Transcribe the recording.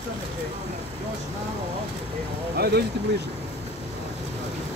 Još malo ovde, Ajde, dođite bliže.